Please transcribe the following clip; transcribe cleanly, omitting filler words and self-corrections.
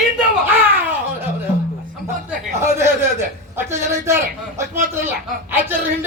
ಇದ್ದವ. ಹೌದು, ಹೌದು, ಹೌದು. ಸಂಬಂಧ ಹೇಳಿ. ಅದೇ ಅದೇ ಅದೇ ಅಷ್ಟು ಜನ ಇದ್ದಾರೆ. ಅಷ್ಟು ಮಾತ್ರ ಅಲ್ಲ, ಆಚಾರ್ಯರ ಹಿಂದೆ.